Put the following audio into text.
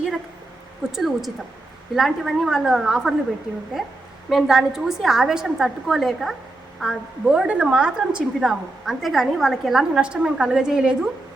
చీరకి కుచ్చులు ఉచితం, ఇలాంటివన్నీ వాళ్ళు ఆఫర్లు పెట్టి ఉంటే మేము దాన్ని చూసి ఆవేశం తట్టుకోలేక ఆ బోర్డులు మాత్రం చింపినాము. అంతేగాని వాళ్ళకి ఎలాంటి నష్టం మేము కలుగజేయలేదు.